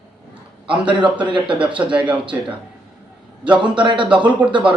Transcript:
আমদানি রপ্তানির একটা ব্যবসার জায়গা হচ্ছে এটা। যখন তারা এটা দখল করতে পারবে।